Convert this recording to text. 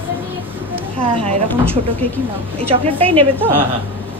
হ্যাঁ হ্যাঁ, এরকম ছোট কেকই নাও। এই চকলেটটাই নেবে তো? হ্যাঁ হ্যাঁ।